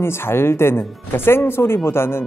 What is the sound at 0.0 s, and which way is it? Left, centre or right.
Speech, left.